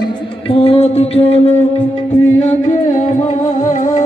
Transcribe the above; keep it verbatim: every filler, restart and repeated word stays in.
পথ চলো প্রিয়া যে আমার।